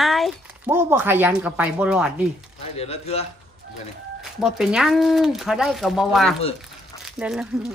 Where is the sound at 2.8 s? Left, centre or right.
Centre.